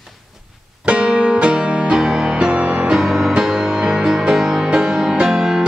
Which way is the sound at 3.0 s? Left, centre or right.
Centre.